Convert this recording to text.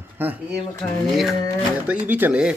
हाँ, ये मखाने। ये तो ये भी चले।